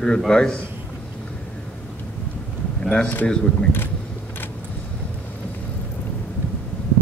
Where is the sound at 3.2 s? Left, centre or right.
Centre.